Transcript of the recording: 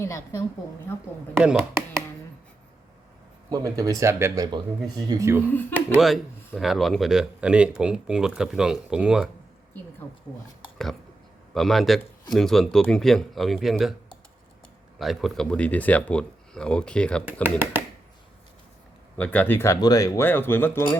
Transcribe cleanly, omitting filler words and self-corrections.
นี่แหละเครื่องปรุงที่เขาปรุงไป แม่นบ่ แม่น เมื่อมันจะไปชาร์จแบตไว้บ่คือสีเขียวๆเว้ยมาหาหลอนข่อยเด้ออันนี้ผงปรุงรสครับพี่น้องผงนัว กินข้าวคั่ว ครับ ประมาณจักหนึ่งส่วนตัวเพียงๆเอาเพียงๆเด้อหลายผดกับบ่ดีได้แซ่บโพดเอาโอเคครับส่ำนี้ล่ะแล้วก็ที่ขาดบ่ได้ไว้เอาถ้วยมาตวงนี่